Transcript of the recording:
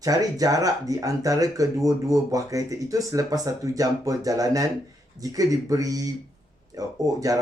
Cari jarak di antara kedua-dua buah kereta itu selepas 1 jam perjalanan. Jika diberi jarak.